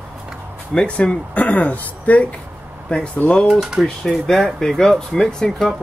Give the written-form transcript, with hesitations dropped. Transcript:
Mixing stick, thanks to Lowe's, appreciate that. Big ups. Mixing cup.